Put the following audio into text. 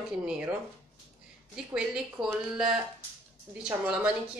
Che nero, di quelli col, diciamo, la manichina.